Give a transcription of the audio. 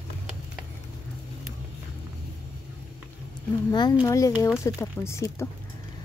Nomás no le veo su taponcito.